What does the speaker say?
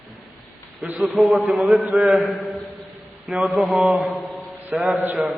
Вислуховувати молитви не одного серця.